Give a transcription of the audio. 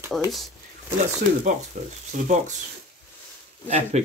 us. Well, let's see the box first. So the box, epic.